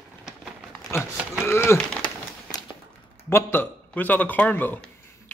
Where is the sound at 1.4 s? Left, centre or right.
Left.